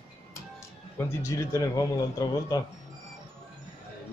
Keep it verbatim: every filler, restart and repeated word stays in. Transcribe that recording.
Quanti giri tenevamo l'altra volta?